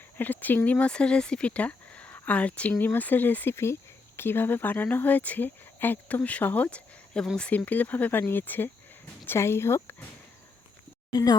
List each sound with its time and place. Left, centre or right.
0.2 s speech: left
3.5 s speech: left
4.2 s speech: left
6.7 s speech: left
7.5 s speech: left
9.2 s speech: left